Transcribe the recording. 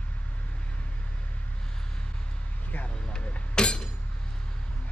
You gotta love it.